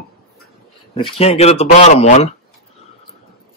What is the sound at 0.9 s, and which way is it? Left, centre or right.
Speech, centre.